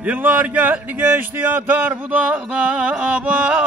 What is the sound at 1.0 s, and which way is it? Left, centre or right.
Speech, right.